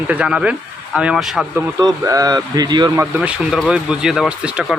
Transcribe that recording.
জানাবেন। আমি আমার সাধ্যমতো ভিডিওর মাধ্যমে সুন্দরভাবে বুঝিয়ে দেওয়ার চেষ্টা করব।